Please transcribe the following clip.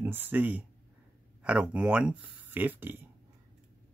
And see. Out of 150.